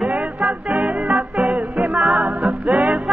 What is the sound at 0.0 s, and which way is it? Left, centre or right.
Music, centre.